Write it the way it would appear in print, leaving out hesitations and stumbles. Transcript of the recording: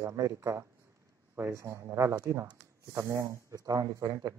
América, pues en general latina, que también están en diferentes.